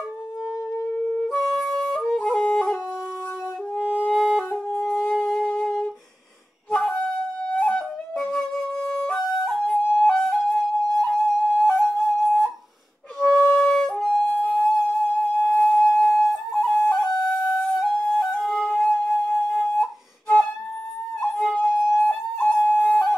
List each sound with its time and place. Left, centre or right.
1.3 s flute: centre
3.7 s music: centre
4.2 s flute: centre
5.0 s music: centre
6.7 s wind instrument: centre
7.5 s flute: centre
10.0 s music: centre
11.1 s flute: centre
13.2 s music: centre
13.9 s flute: centre
14.2 s music: centre
16.2 s flute: centre
22.4 s flute: centre